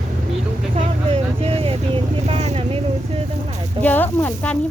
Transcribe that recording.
มีลูกเล็ก ชอบลืมชื่อยายบีนที่บ้านนะไม่รู้ชื่อตั้งหลายตัว เยอะเหมือนกันที่